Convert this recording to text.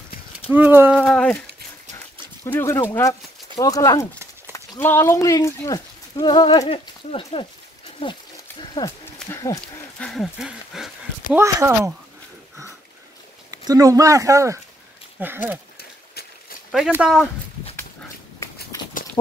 เฮ้ย คุณดิวคุณหนุ่มครับ เรากำลัง รอลงลิง เฮ้ย ว้าว สนุกมากครับ ไปกันต่อ